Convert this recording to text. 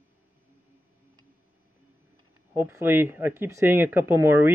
Hopefully, I keep saying a couple more weeks.